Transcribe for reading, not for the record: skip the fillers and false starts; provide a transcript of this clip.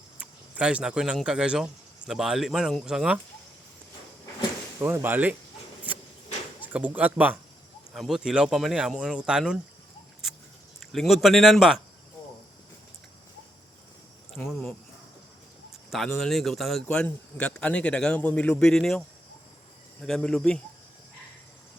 Guys, nakoy nangka guys oh. Nabali man ang sanga. Ito, nabali. Sa kabugat ba? Ambot, hilaw pa man ni, amo na utanon. Lingod pa ninan ba? Oo. Mo. Tano na ni, gabutang kuan, gatan ni kay daghan po milubi din oh. Daghan milubi.